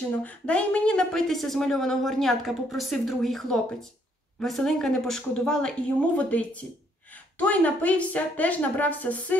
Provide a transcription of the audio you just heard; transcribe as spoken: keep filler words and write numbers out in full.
Дай і мені напитися з мальованого горнятка, попросив другий хлопець. Василинка не пошкодувала і йому водиці. Той напився, теж набрався сил.